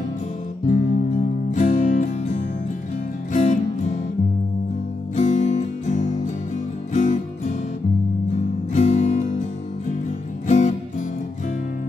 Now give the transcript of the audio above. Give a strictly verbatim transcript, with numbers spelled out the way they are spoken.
(no speech)